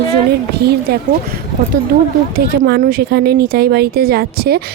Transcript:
মানুষজনের ভিড় দেখো, কত দূর দূর থেকে মানুষ এখানে নিতাই বাড়িতে যাচ্ছে।